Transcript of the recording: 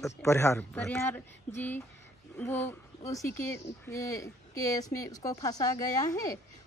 परिहार। परिहार जी, वो उसी के केस में उसको फंसा गया है।